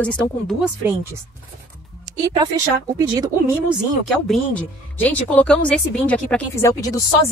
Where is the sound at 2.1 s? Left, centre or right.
Centre.